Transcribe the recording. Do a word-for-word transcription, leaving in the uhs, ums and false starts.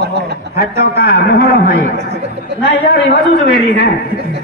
हातो का मोहड़ो है ना यार रिवाज वेरी है।